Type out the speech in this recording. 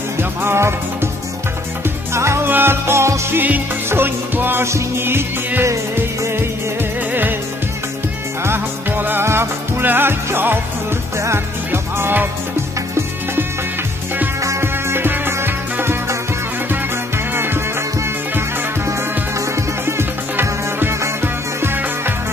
Yomon. Avval oshing, so'ng boshing ye. Ah bolam, ular kofirdan yomon.